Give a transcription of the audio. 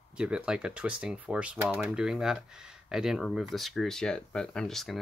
give it like a twisting force while I'm doing that. I didn't remove the screws yet, but I'm just gonna